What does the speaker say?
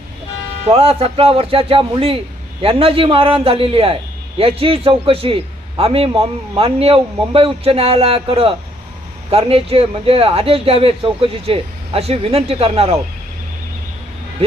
16-17 वर्षाच्या मुली यांना जी मारहाण झालेली आहे, याची चौकशी आम्ही माननीय मुंबई उच्च न्यायालयाकडं करण्याचे म्हणजे आदेश द्यावेत चौकशीचे, अशी विनंती करणार आहोत.